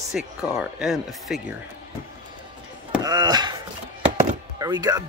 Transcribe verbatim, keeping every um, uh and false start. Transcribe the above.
Sick car and a figure. Uh, there we got.